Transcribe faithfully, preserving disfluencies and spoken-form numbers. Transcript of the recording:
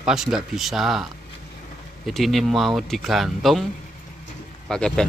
Pas nggak bisa. Jadi ini mau digantung pakai.